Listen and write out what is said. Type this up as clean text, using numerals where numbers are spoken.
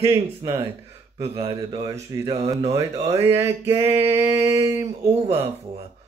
Kings Night bereitet euch wieder erneut euer Game Over vor.